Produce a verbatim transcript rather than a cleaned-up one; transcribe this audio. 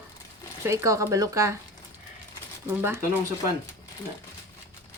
So ikaw kabalo ka. Mo ba? Tanong sa pan. Na.